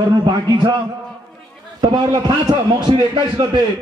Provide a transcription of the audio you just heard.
गर्नु बाँकी छ। तपाईहरुलाई थाहा छ मङ्सिर 21 गते।